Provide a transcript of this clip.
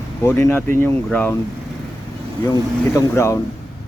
Kunin natin yung ground, yung itong ground.